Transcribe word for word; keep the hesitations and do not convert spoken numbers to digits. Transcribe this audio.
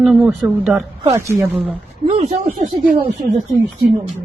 Ну, ось удар. В хаті я була. Ну, за ось сиділа ось за цією стіною.